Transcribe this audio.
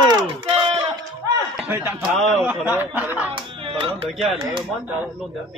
Thaum ntawd kiag lawv muab cov loo ntawd.